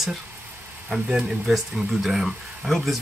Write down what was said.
and then invest in good RAM. I hope this